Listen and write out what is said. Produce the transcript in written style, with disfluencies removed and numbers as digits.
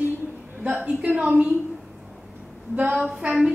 The economy, the family.